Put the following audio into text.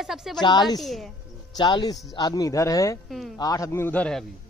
सबसे बड़ी बात ये है। 40 आदमी इधर है, 8 आदमी उधर है अभी।